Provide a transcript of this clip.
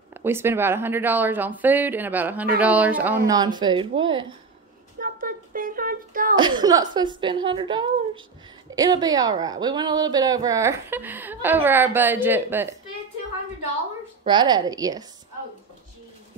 We spent about $100 on food and about $100 on non-food. What? Not supposed to spend $100. Not supposed to spend $100. It'll be all right. We went a little bit over our budget, but spend $200? Right at it, yes. Oh, jeez.